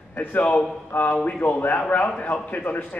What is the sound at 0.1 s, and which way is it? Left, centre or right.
Speech, left.